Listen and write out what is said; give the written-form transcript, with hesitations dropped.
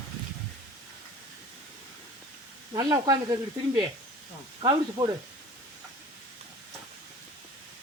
நல்லா உட்காந்துக்க, திரும்பி கவனிச்சு போடு.